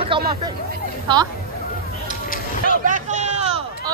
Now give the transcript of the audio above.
Look on my face. Huh? Back up!